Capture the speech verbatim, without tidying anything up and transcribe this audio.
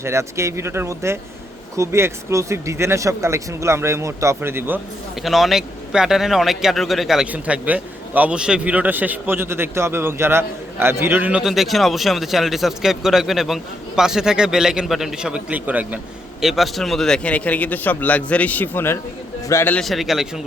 আজকে এই ভিডিওটার মধ্যে খুবই এক্সক্লুসিভ ডিজাইনের সব কালেকশনগুলো আমরা এই মুহূর্তে অফারে দিব। এখানে অনেক প্যাটার্নের, অনেক ক্যাটাগরির কালেকশন থাকবে। তো অবশ্যই ভিডিওটা শেষ পর্যন্ত দেখতে হবে এবং যারা ভিডিওটি নতুন দেখছেন, অবশ্যই আমাদের চ্যানেলটি সাবস্ক্রাইব করে রাখবেন এবং পাশে থাকা বেল আইকন বাটনটি সবাই ক্লিক করে রাখবেন। এই পাশটার মধ্যে দেখেন, এখানে কিন্তু সব লাক্সারি শিফনের ব্রাইডালের শাড়ি কালেকশন।